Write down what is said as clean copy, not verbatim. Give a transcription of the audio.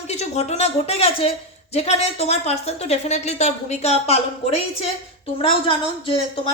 কিছু ঘটনা ঘটে গেছে যেখানে তোমার পার্সন তো ডেফিনেটলি তার ভূমিকা পালন করেইছে। তোমরাও জানো যে তোমার।